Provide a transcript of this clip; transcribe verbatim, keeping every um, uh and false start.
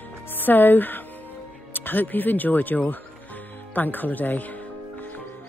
So, I hope you've enjoyed your bank holiday.